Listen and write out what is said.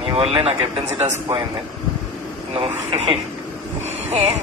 నీ వల్లే నా కెప్టెన్సీ టాస్క్ పోయింది. నువ్వు.